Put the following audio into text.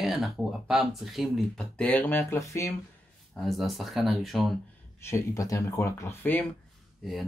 אנחנו הפעם צריכים להיפטר מהקלפים, אז השחקן הראשון שייפטר מכל הקלפים.